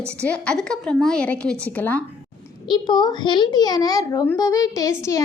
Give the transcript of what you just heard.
வச்சுட்டு அதுக்கப்புறமா இறக்கி வச்சுக்கலாம். இப்போது ஹெல்த்தியான ரொம்பவே டேஸ்டியான.